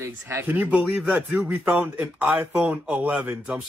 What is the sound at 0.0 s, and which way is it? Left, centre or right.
Speech, right.